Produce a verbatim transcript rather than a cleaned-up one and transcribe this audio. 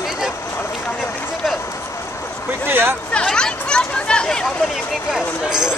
Quickly, yeah.